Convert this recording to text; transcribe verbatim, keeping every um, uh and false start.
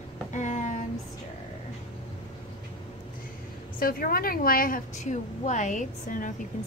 And stir. So if you're wondering why I have two whites, I don't know if you can